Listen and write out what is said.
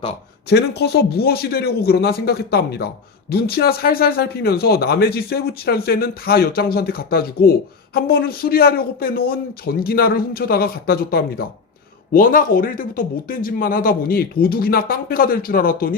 쟤는 커서 무엇이 되려고 그러나 생각했다 합니다. 눈치나 살살 살피면서 남의 집 쇠붙이란 쇠는 다 엿장수한테 갖다주고 한 번은 수리하려고 빼놓은 전기나를 훔쳐다가 갖다줬다 합니다. 워낙 어릴 때부터 못된 짓만 하다 보니 도둑이나 깡패가 될 줄 알았더니.